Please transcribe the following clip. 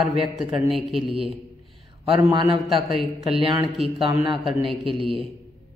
व्यक्त करने के लिए और मानवता के कल्याण की कामना करने के लिए।